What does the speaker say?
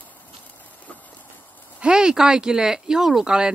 Hei kaikille.